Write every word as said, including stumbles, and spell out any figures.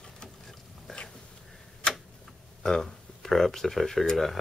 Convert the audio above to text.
Oh, perhaps if I figured out how.